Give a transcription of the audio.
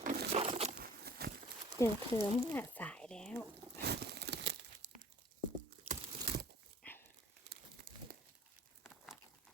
เจอเธอเมื่อสายแล้ว